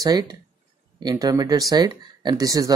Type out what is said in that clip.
Site, intermediate site, and this is the